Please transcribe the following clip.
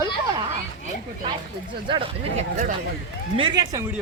जड जड. मिरग्याक सांग व्हिडिओ.